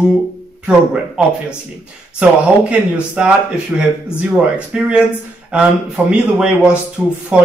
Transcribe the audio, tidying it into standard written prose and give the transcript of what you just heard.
Program, obviously. So how can you start if you have zero experience? For me, the way was to